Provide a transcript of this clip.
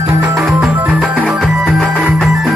(no speech)